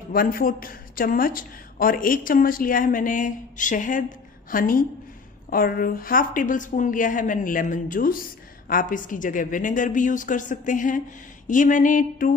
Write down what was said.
1/4 चम्मच, और 1 चम्मच लिया है मैंने शहद, हनी, और half table spoon लिया है मैंने लेमन जूस। आप इसकी जगह विनेगर भी यूज़ कर सकते हैं। ये मैंने 2